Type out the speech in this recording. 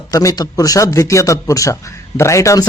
Saptami Tatpurusha, Dvitiya Tatpurusha. The right answer.